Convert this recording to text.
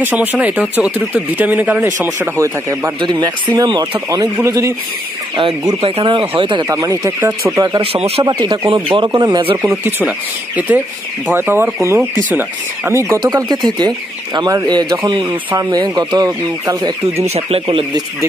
সমস্যা না, এটা হচ্ছে অতিরিক্ত ভিটামিনের কারণে এই সমস্যাটা হয়ে থাকে। বাট যদি ম্যাক্সিমাম অর্থাৎ অনেকগুলো যদি গুড় পায়খানা হয়ে থাকে, তার মানে এটা একটা ছোট আকারের সমস্যা, বাট এটা কোনো বড় কোনো মেজর কোনো কিছু না, এতে ভয় পাওয়ার কোনো কিছু না। আমি গতকালকে থেকে আমার যখন ফার্মে গত কালকে একটু জিনিস অ্যাপ্লাই করলে।